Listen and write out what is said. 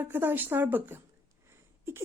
Arkadaşlar bakın. İki